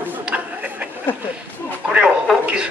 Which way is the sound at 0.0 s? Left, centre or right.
Right.